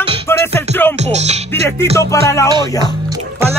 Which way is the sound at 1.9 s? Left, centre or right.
Centre.